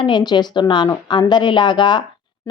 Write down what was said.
నేను చేస్తున్నాను. అందరిలాగా.